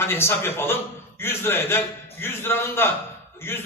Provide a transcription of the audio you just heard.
Hadi hesap yapalım. 100 lira eder. 100 liranın da 100